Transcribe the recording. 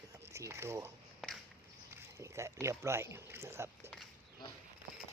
ครับ สี่ตัว นี่ก็เรียบร้อยนะครับ